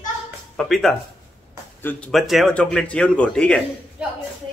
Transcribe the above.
पपीता तो बच्चे हैं वो चॉकलेट चाहिए उनको, ठीक है।